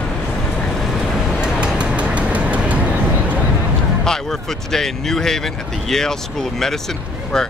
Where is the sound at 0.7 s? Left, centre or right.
Centre.